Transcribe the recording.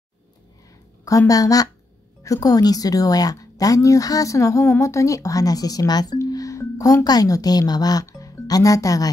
こんばんは。不幸にする親、ダンニューハースの本をもとにお話しします。今回のテーマは、あなたが